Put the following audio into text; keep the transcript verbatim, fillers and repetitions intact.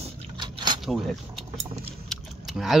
Thui thiệt. Nãy.